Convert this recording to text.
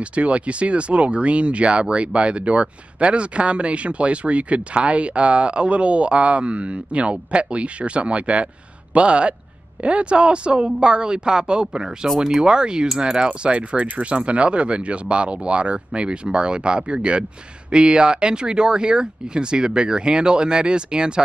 Too. Like you see this little green job right by the door. That is a combination place where you could tie a little, you know, pet leash or something like that. But it's also Barley Pop opener. So when you are using that outside fridge for something other than just bottled water, maybe some Barley Pop, you're good. The entry door here, you can see the bigger handle, and that is anti.